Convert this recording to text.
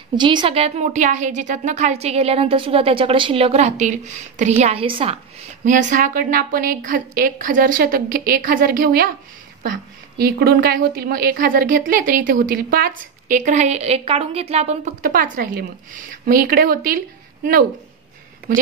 जी सगळ्यात मोठी आहे, जिच्यातनं खालची गेल्यानंतर सुद्धा त्याच्याकडे शिल्लक राहतील, तर ही आहे 6. मग ह्या 6कडनं आपण 1000 शतक 1000 घेऊया. पहा इकडून काय होतील, मग 1000 घेतले तर इथे होतील 5, एक काढून घेतला आपण, फक्त 5 राहिले. मग इकडे होतील 9. म्हणजे.